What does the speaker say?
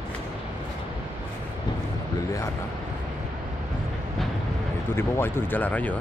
Boleh lihat lah. Itu di bawah itu di jalan raya.